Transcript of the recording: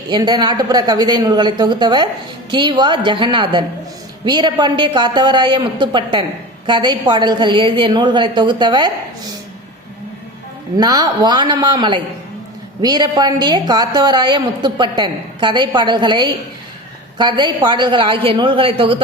என்ற நாட்டுப்புற கவிதை நூல்களை தொகுத்தவர் கி.வா. ஜெகநாதன். வீரபாண்டிய காத்தவராய முத்துப்பட்டன் கதை பாடல்கள் எழுதிய நூல்களை தொகுத்தவர் நா. வானமாமலை. வீரபாண்டிய காத்தவராய முத்துப்பட்டன் கதை பாடல்கள் ஆகிய நூல்களை தொகுத்த.